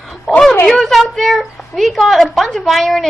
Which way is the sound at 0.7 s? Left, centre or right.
Centre.